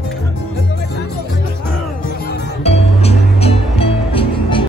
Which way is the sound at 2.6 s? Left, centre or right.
Centre.